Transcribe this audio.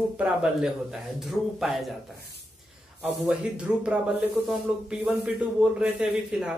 प्राबल्य होता है, ध्रुव पाया जाता है। अब वही ध्रुव प्राबल्य को तो हम लोग P1 P2 बोल रहे थे अभी फिलहाल।